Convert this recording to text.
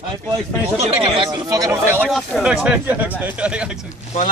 Right, boys, finish up your Get back to the fucking hotel.